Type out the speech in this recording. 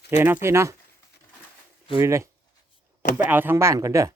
โอเคเนาะพี่เนาะ ลุยเลย ผมไปเอาทางบ้านก่อนเด้อ